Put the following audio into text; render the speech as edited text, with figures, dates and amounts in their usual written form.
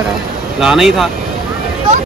लाना ही था।